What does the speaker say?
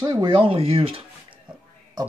See, we only used a